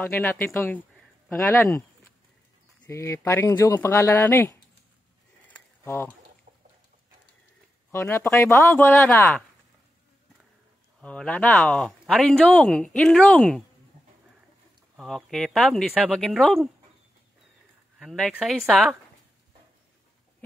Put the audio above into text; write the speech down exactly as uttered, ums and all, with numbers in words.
Tawagin natin itong pangalan. Si Paring Jong ang pangalan na ni. Oh. Oh, napakaibahog, wala na. Oh, wala na, oh. Paring Jong, Inrong. Okay, tam, di sa mag-inrong. Unlike sa isa.